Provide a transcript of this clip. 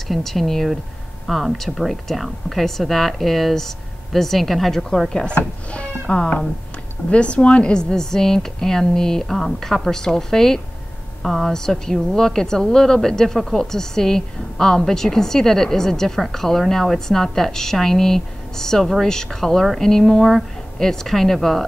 Continued to break down. Okay, so that is the zinc and hydrochloric acid. This one is the zinc and the copper sulfate. So if you look, it's a little bit difficult to see, but you can see that it is a different color now. It's not that shiny silverish color anymore. It's kind of a